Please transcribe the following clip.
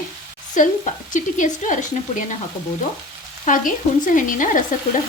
ಸ್ವಲ್ಪ ಚಿಟಿಕೆಯಷ್ಟು ಅರಿಶಿನ ಪುಡಿಯನ್ನು ಹಾಕೋಬಹುದು. ಹಾಗೆ ಹುಣಸೆ ಹಣ್ಣಿನ ರಸ ಕೂಡ.